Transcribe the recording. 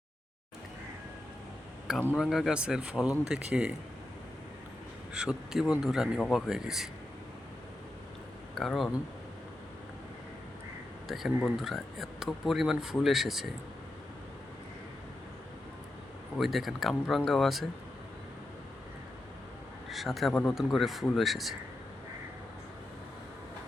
কামরাঙ্গা গাছের ফলন দেখে সত্যি বন্ধুরা আমি অবাক হয়ে গেছি। কারণ দেখেন বন্ধুরা, এত পরিমাণ ফুল এসেছে। ওই দেখেন কামরাঙ্গাও আছে, সাথে আবার নতুন করে ফুল এসেছে।